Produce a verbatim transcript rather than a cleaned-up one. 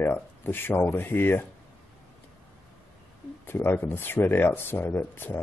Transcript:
Out the shoulder here to open the thread out so that uh,